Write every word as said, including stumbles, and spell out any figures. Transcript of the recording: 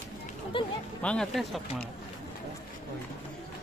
Punten ya. Mangga, Teh, sok mangga.